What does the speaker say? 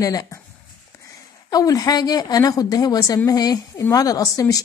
لا؟ أول حاجة هناخد ده واسميها إيه؟ المعادلة الأصلية مش.